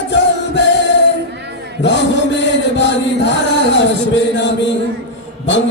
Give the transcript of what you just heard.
চলবে, রহমের বাড়ি ধারা আসবে নামি।